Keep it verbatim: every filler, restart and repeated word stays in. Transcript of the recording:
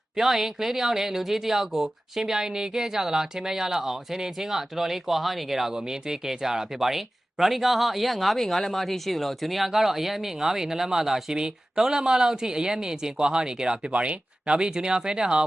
ပြောရင်ကလေးတယောက်နဲ့လူကြီးတယောက်ကိုယှဉ်ပြိုင်နေခဲ့ကြသလားထင်မှတ်ရလောက်အောင်အချိန်ချင်းကတော်တော်လေးကွာဟနေခဲ့တာကိုမြင်တွေ့ခဲ့ကြတာဖြစ်ပါတယ်။ဘရာနီကာဟာအရပ်ငါးပေငါးလက်မထိရှိသလိုဂျူနီယာကတော့အရပ်အမြင့်ငါးပေနှစ်လက်မသာရှိပြီးသုံးလက်မလောက်ထိအရပ်မြင့်ချင်းကွာဟနေခဲ့တာဖြစ်ပါတယ်။နောက်ပြီးဂျူနီယာဖဲတက်ဟာ